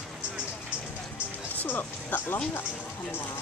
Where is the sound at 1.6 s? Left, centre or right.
Left.